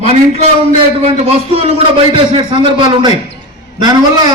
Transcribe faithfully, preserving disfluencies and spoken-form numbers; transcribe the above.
మన ఇంట్లో ఉండేటువంటి వస్తువులు కూడా బయట వేసే సందర్భాలు ఉన్నాయి. దానివల్ల.